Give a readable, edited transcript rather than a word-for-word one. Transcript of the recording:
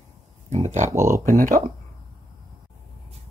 And with that, we'll open it up.